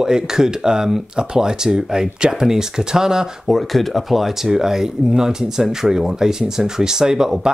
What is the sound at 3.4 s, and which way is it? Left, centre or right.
Speech, centre.